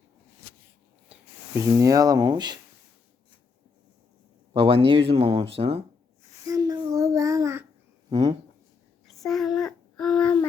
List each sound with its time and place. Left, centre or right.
1.1 s speech: centre
4.5 s speech: centre
6.5 s child singing: centre
8.1 s speech: centre
9.0 s a sound: centre